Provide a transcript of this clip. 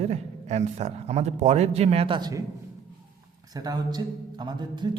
Answer. আমাদের পরের যে ম্যাথ আছে সেটা হচ্ছে আমাদের তৃতীয়।